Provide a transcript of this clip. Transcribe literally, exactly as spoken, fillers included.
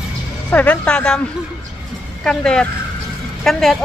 ใส่แว่นตาดำ กันแดด กันแดด